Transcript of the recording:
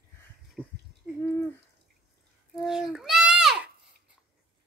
Ne!